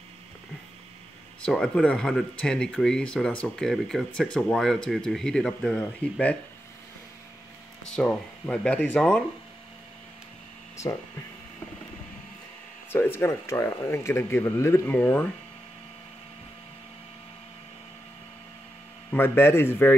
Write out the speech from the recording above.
So I put 110 degrees, so that's okay because it takes a while to heat it up the heat bed. So my bed is on. So it's gonna dry out. I'm gonna give a little bit more. My bed is very